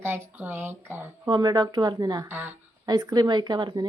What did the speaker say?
Homeo doctor പറഞ്ഞിനാ? Ice cream കഴിക്കാൻ പറഞ്ഞിന്?